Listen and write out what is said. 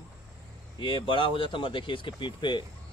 ये बड़ा हो जाता है, देखिए इसके पीठ पे।